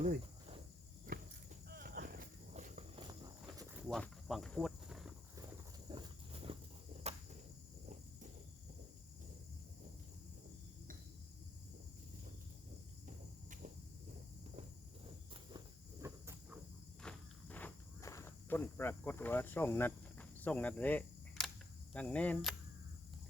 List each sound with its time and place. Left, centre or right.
1.7 s walk: right
3.8 s cricket: centre
5.9 s a sound: centre
7.1 s cricket: right
15.3 s walk: centre
17.0 s walk: centre
21.9 s speech: centre